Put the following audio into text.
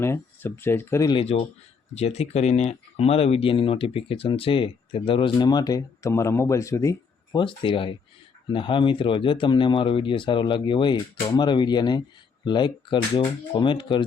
Subscribe કરી લેજો, જેથી કરીને અમારા વિડીયોની નોટિફિકેશન છે તે દરરોજને માટે તમારા મોબાઈલ સુધી પહોંચતી રહે. અને હા મિત્રો, જો તમને અમારો વિડીયો સારો લાગ્યો હોય તો અમારા વિડીયોને લાઈક કરજો, કોમેન્ટ કરજો.